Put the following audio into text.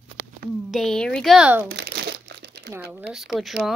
There we go. Now let's go draw.